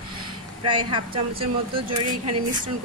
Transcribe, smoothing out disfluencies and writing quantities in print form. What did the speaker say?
প্রায় হাফ চামচের মতো জড়িয়ে এখানে মিশ্রণ।